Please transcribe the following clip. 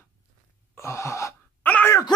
I'm out here.